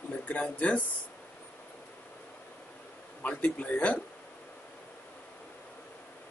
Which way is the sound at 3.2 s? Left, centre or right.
Left.